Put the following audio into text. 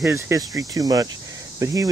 His history too much, but he